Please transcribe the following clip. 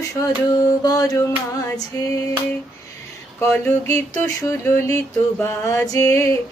সরোবর মাঝে, কলগীত সুললিত বাজে।